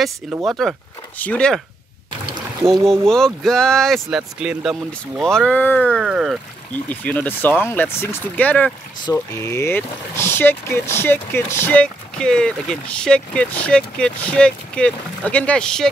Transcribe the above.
In the water. See you there. Whoa, whoa, whoa, guys, let's clean them in this water. If you know the song, let's sing together. So it, shake it, shake it, shake it. Again, shake it, shake it, shake it. Again, guys, shake.